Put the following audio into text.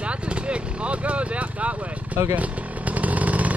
That's a 6. I'll go that way. Okay.